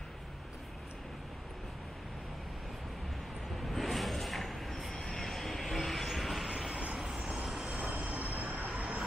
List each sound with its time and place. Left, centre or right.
3.6 s vehicle: centre
5.0 s train: centre
6.5 s vehicle: centre
7.0 s vehicle: centre
7.8 s train: right